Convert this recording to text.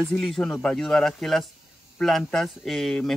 El silicio nos va a ayudar a que las plantas